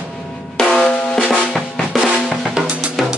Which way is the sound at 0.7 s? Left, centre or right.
Centre.